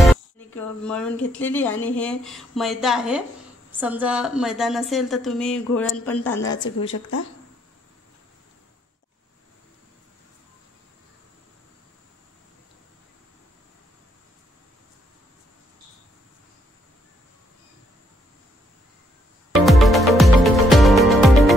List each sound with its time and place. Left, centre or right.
0.6 s a woman's voice: centre
6.9 s speech: left
19.5 s music: centre